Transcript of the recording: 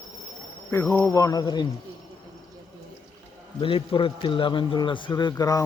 பெகோவா நகரின் வெளிப்புறத்தில் அமைந்துள்ள சிறு கிராமம்.